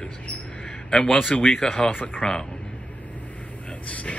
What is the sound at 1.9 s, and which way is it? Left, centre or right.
Speech, left.